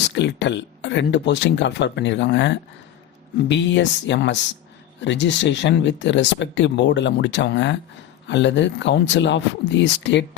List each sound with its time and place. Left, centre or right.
0.1 s speech: left